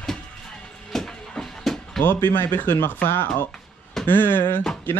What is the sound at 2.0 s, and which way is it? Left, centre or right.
Speech, left.